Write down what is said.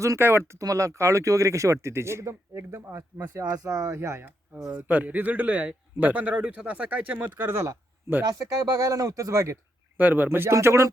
अजून काय वाटतं तुम्हाला, काळोखी वगैरे कशी वाटते त्याची? एकदम एकदम म्हणजे असा हे आहे, रिझल्ट लय आहे. 15 दिवसात असा काय चमत्कार झाला की असं काय बघायला नव्हतंच बागेत. बरं बरं म्हणजे तुमच्याकडून.